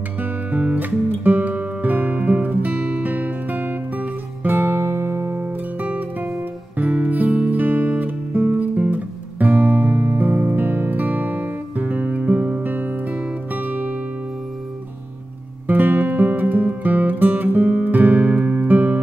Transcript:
(no speech)